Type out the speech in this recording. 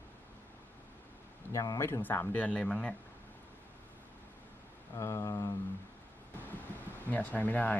ยังไม่ถึง 3 เดือนเลยมั้งเนี่ย เนี่ยใช้ไม่ได้